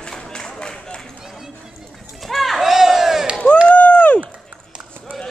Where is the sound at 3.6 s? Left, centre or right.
Left.